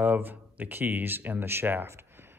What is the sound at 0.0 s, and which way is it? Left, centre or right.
Speech, right.